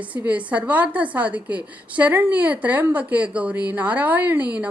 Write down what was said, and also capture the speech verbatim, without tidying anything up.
శివే సర్వార్థ సాధికే శరణ్యే త్రయంబకే గౌరీ నారాయణీ.